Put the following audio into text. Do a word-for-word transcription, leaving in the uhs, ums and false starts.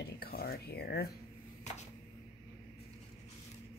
Card here.